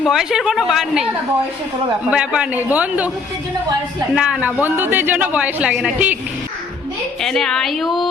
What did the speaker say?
বয়সের কোনো বার নেই, বয়সের কোনো ব্যাপার নেই। বন্ধু না না, বন্ধুদের জন্য বয়স লাগে না, ঠিক। এনে আয়ু।